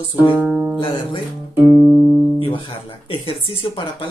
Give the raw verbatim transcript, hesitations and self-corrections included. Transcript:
Subir la de re y bajarla. Ejercicio para